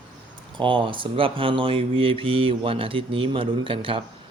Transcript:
ก็สำหรับฮานอย VIP วันอาทิตย์นี้มาลุ้นกันครับ